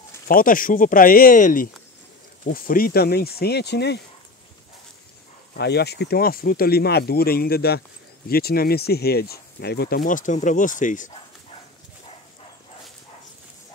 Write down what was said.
Falta chuva para ele. O frio também sente, né? Aí eu acho que tem uma fruta ali madura ainda da Vietnamense Red. Aí eu vou estar mostrando para vocês.